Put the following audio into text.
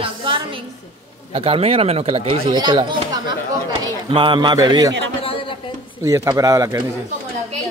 La Carmen. La Carmen era menos que la Casey, es que la Poca, más poca ella. Más bebida. Y está operada la Casey. Como la Casey.